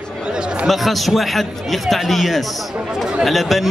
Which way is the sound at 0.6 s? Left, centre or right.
Centre.